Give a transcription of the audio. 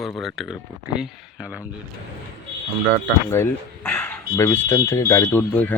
পরপর একটা করে পুঁটি, আলহামদুলিল্লাহ। আমরা টাঙ্গাইল বেবি স্ট্যান্ড থেকে গাড়িতে উঠবো। এখানে।